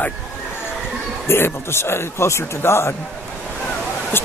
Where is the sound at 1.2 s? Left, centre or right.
Left.